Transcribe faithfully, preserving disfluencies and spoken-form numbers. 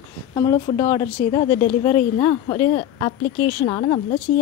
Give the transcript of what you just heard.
നമ്മൾ food order ചെയ്ത് അത് ഡെലിവർ ചെയ്യുന്ന ഒരു ആപ്ലിക്കേഷനാണ് നമ്മൾ ചെയ്യാൻ.